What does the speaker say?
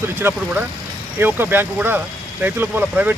ఇచ్చినప్పుడు కూడా ఏ ఒక్క బ్యాంకు కూడా రైతులకు వాళ్ళ ప్రైవేట్.